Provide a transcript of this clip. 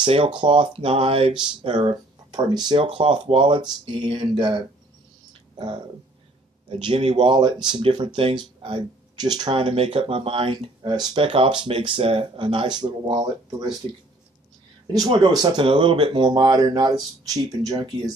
Sailcloth knives, or pardon me, sailcloth wallets, and a Jimmy wallet and some different things. I'm just trying to make up my mind. Spec Ops makes a nice little wallet, ballistic. I just want to go with something a little bit more modern, not as cheap and junky as